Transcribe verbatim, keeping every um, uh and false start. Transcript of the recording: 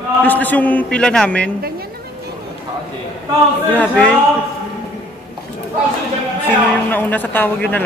Useless yung pila namin. Ganyan naman yan. Grabe. Sino yung nauna sa tawag yun na lang.